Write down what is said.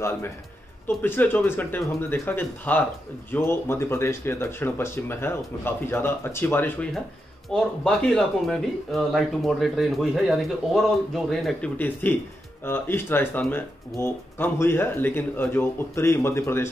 बंगाल में है। तो पिछले 24 घंटे में हमने देखा कि धार जो मध्य प्रदेश के दक्षिण पश्चिम में है उसमें काफ़ी ज़्यादा अच्छी बारिश हुई है और बाकी इलाकों में भी light to moderate rain हुई है, यानी कि ओवरऑल जो रेन एक्टिविटीज़ थी ईस्ट राजस्थान में वो कम हुई है, लेकिन जो उत्तरी मध्य प्रदेश।